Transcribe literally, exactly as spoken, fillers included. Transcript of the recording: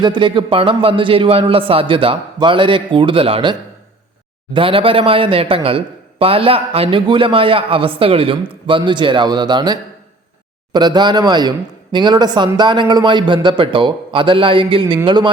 ജീവിതത്തിലേക്ക് പണം വന്നു ചേരുവാനുള്ള സാധ്യത വളരെ കൂടുതലാണ്. ധനപരമായ നേട്ടങ്ങൾ പല അനുകൂലമായ അവസ്ഥകളിലും വന്നു ചേരാവുന്നതാണ്. പ്രധാനമായും നിങ്ങളുടെ സന്താനങ്ങളുമായി ബന്ധപ്പെട്ടോ അതല്ല എങ്കിൽ നിങ്ങളുമായി.